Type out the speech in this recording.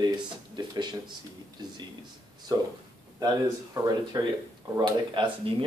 Deficiency disease. So that is hereditary orotic acidemia.